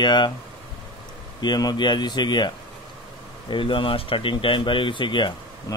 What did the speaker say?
গিয়া, পিএমও গিয়া দিছে গিয়া। এই হলো আমার স্টার্টিং টাইম বাড়ি গেছে গিয়া।